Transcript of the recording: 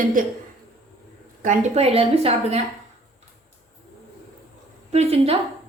கண்டிப்பாக எல்லாருமே சாப்பிடுங்க. பிடிச்சிருந்தா.